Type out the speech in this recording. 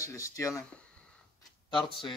Стены, торцы.